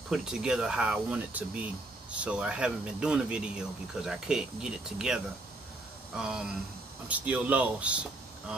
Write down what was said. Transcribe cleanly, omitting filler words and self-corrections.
Put it together how I want it to be. So I haven't been doing a video because I can't get it together. I'm still lost.